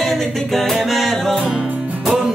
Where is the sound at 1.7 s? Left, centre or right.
Right.